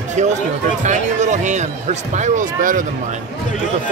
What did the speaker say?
Kills me with her tiny little hand. Her spiral is better than mine. With the